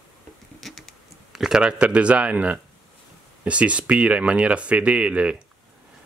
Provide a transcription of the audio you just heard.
Il character design si ispira in maniera fedele.